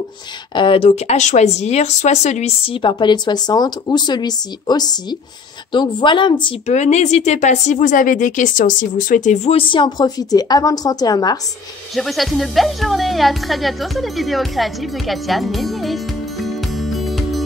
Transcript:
Donc à choisir, soit celui-ci par palier de 60 ou celui-ci aussi. Donc voilà un petit peu, n'hésitez pas si vous avez des questions, si vous souhaitez vous aussi en profiter avant le 31 mars. Je vous souhaite une belle journée et à très bientôt sur les vidéos créatives de Katia Nésiris.